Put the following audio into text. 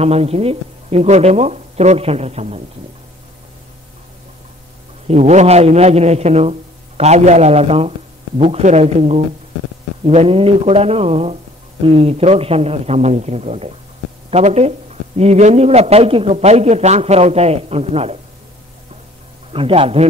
సంబంధించింది, ఇంకోటేమో త్రోట్ సెంటర్కి సంబంధించింది. ఈ ఊహ, ఇమాజినేషను, కావ్యాలు అల్లటం, బుక్స్ రైటింగు, ఇవన్నీ కూడాను ఈ త్రోట్ సెంటర్కి సంబంధించినటువంటి. కాబట్టి ఇవన్నీ కూడా పైకి పైకి ట్రాన్స్ఫర్ అవుతాయి అంటున్నాడు. అంటే అర్థం.